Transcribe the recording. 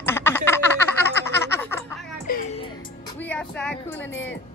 We outside cooling it.